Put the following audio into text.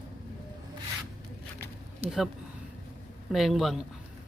นี่ครับ แมงวัง